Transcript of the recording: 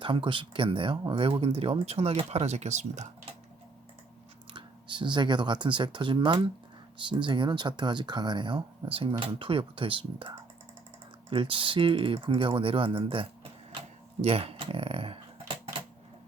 담고 싶겠네요. 외국인들이 엄청나게 팔아제꼈습니다. 신세계도 같은 섹터지만 신세계는 차트가 아직 강하네요. 생명선 2에 붙어 있습니다. 일시 붕괴하고 내려왔는데 예.